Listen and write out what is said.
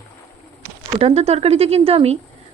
ফুটান্ত তরকারিতে কিন্তু আমি